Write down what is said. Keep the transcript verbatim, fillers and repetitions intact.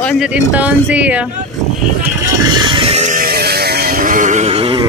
Anjir in town siya.